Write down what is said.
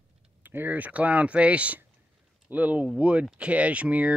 Here's Clownface, little wood cashmere